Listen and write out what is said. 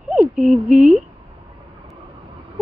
Hey, baby.